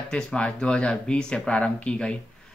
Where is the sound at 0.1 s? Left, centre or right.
Left.